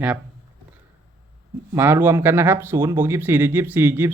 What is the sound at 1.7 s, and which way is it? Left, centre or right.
Speech, centre.